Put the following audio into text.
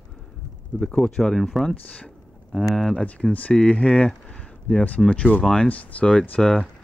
with the courtyard in front, and as you can see here, you have some mature vines, so it's